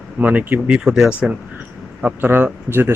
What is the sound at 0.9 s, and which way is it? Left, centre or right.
Speech, centre.